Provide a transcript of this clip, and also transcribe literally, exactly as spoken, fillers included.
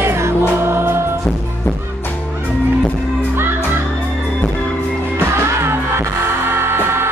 Amor.